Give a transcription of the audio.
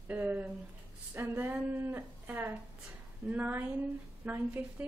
And then at 9:50.